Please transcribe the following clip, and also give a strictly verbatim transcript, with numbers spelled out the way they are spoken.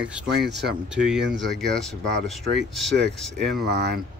Explain something to you, I guess, about a straight six inline.